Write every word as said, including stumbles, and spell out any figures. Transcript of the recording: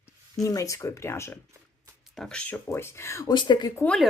німецької пряжі. Так що ось. Ось такий колір.